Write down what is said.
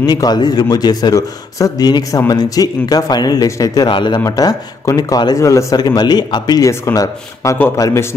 College remove చేశారు. So దీనికి సంబంధించి ఇంకా ఫైనల్ డెసిషన్ అయితే రాలేదన్నమాట. కొన్ని కాలేజ్ వాళ్ళు వచ్చేసరికి మళ్ళీ అప్పీల్ చేసుకున్నారు, మాకు పర్మిషన్.